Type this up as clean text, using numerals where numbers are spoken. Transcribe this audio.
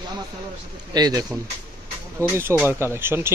এই দেখুন, খুবই সোবার কালেকশন।